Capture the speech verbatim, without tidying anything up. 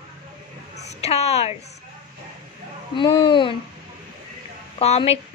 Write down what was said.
Stars, moon, comic.